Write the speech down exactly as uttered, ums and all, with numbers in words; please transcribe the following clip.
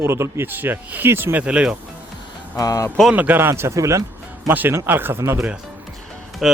Ugradylyp ýetişýär. Hiç mesele ýok. Polny garantiýasy bilen maşynyň arkasynda durýar.